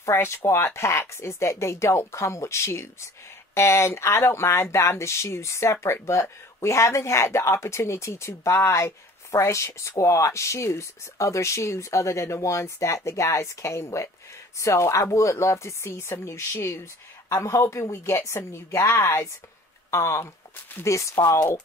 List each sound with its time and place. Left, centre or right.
0.0 s speech: left